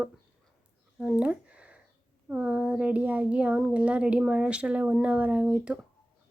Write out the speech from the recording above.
ಅವನ್ನ ರೆಡಿಯಾಗಿ ಅವನಿಗೆಲ್ಲ ready ಮಾಡೋಷ್ಟರಲ್ಲೇ 1 hour ಆಗೋಯಿತು.